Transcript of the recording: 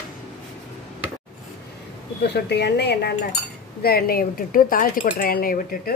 இப்போ சொட்டு எண்ணெய் என்னென்ன இந்த எண்ணெயை விட்டுட்டு, தாளித்து கொட்டுற எண்ணெயை விட்டுட்டு.